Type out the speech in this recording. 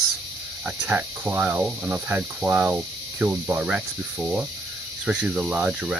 Attack quail, and I've had quail killed by rats before, especially the larger rats.